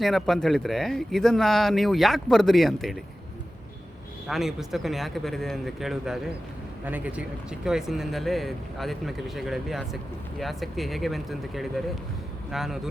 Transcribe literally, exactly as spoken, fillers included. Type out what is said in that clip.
ಏನಪ್ಪ ಅಂತ ಹೇಳಿದರೆ, ಇದನ್ನು ನೀವು ಯಾಕೆ ಬರೆದ್ರಿ ಅಂತೇಳಿ. ನಾನು ಈ ಪುಸ್ತಕವನ್ನು ಯಾಕೆ ಬರೆದೆ ಎಂದು ಕೇಳುವುದಾದರೆ, ನನಗೆ ಚಿಕ್ಕ ವಯಸ್ಸಿನಿಂದಲೇ ಆಧ್ಯಾತ್ಮಿಕ ವಿಷಯಗಳಲ್ಲಿ ಆಸಕ್ತಿ. ಈ ಆಸಕ್ತಿ ಹೇಗೆ ಬಂತು ಅಂತ ಕೇಳಿದರೆ, ನಾನು.